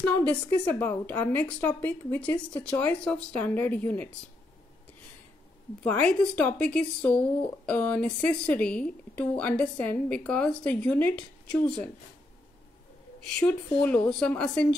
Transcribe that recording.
Now discuss about our next topic, which is the choice of standard units. Why this topic is so necessary to understand? Because the unit chosen should follow some